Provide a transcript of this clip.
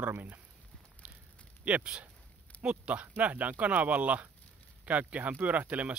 Jeps. Mutta nähdään kanavalla. Käykkähän pyörähtelemässä.